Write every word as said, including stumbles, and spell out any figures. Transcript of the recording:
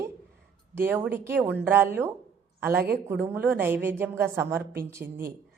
దేవుడికి ఉండ్రాళ్ళు అలాగే కుడుములు నైవేద్యంగా సమర్పించింది.